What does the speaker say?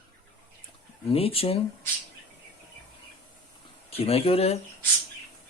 Niçin? Kime göre?